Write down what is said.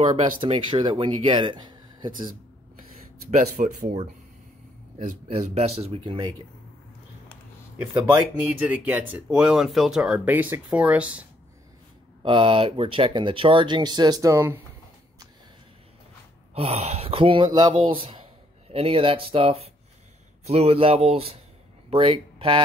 Our best to make sure that when you get it, it's its best foot forward, as best as we can make it. If the bike needs it, it gets it. Oil and filter are basic for us. We're checking the charging system, coolant levels, any of that stuff, fluid levels, brake pads.